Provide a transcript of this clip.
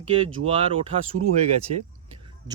জোয়ার ওঠা শুরু হয়ে গেছে।